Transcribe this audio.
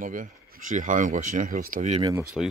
Panowie, przyjechałem właśnie, rozstawiłem jedno stoisko.